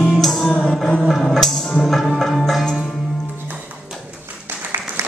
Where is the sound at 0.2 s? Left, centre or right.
Centre.